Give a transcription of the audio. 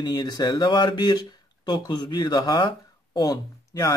7'si elde var 1, 9 bir daha 10. Yani